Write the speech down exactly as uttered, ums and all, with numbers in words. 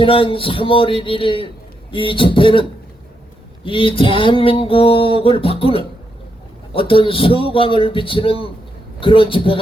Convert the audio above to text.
지난 삼월 일일 이 집회는 이 대한민국을 바꾸는 어떤 서광을 비치는 그런 집회가.